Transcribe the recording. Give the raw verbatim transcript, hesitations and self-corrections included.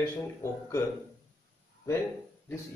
Occur when this.